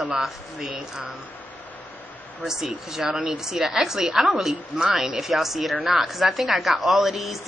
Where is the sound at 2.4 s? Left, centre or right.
Centre.